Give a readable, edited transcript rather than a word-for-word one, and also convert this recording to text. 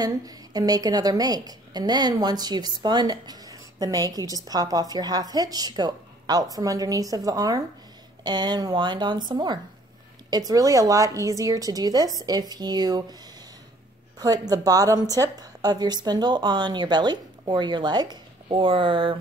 And make another make. And then once you've spun the make, you just pop off your half hitch, go out from underneath of the arm, and wind on some more. It's really a lot easier to do this if you put the bottom tip of your spindle on your belly or your leg or